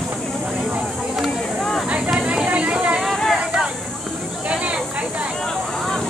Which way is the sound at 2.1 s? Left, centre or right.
Centre.